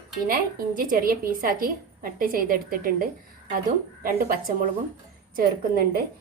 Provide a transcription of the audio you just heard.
പിന്നെ ഇഞ്ചി ചെറിയ പീസാക്കി കട്ട് ചെയ്തെടുത്തിട്ടുണ്ട്. അതും 2 പച്ചമുളകും ചേർക്കുന്നുണ്ട്.